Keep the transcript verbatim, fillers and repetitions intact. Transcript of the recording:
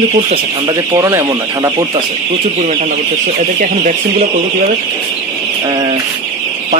পড়তেছে, ঠান্ডা যে পড়ো না এমন না, ঠান্ডা পড়তেছে, প্রচুর পরিমাণে ঠান্ডা পড়তেছে। এদেরকে এখন ভ্যাকসিনগুলো করবো কীভাবে?